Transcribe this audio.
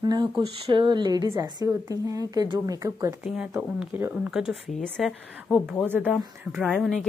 कुछ लेडीज़ ऐसी होती हैं कि जो मेकअप करती हैं तो उनका जो फेस है वो बहुत ज़्यादा ड्राई होने के।